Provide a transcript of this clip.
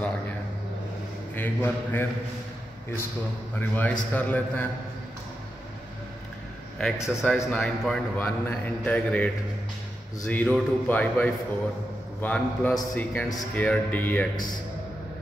आ गया है। एक बार फिर इसको रिवाइज कर लेते हैं। Exercise 9.1 integrate 0 to pi by 4 1 plus secant square dx।